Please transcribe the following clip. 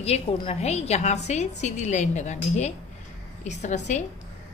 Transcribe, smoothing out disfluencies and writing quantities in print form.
ये कॉर्नर है, यहाँ से सीधी लाइन लगानी है इस तरह से।